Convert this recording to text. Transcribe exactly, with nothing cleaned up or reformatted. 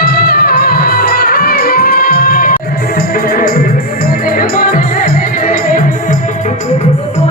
মনে মনে।